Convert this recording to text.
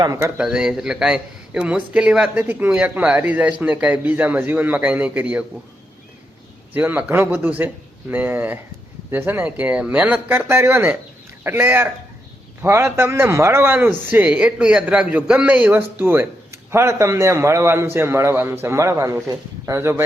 કામ કરતા જઈએ, એટલે કાંઈ એવું મુશ્કેલી વાત નથી કે હું એકમાં હારી જઈશ ને કાંઈ બીજામાં જીવનમાં કાંઈ નહીં કરી શકું. જીવનમાં ઘણું બધું છે ને જે છે ને કે મહેનત કરતા રહ્યો ને એટલે યાર ફળ તમને મળવાનું જ છે, એટલું યાદ રાખજો. ગમે એ વસ્તુ હોય, ફળ તમને મળવાનું છે, મળવાનું છે, મળવાનું છે. અને જો ભાઈ.